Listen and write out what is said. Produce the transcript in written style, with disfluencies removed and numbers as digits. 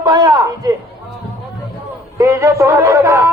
बाया. डीजे थोडा.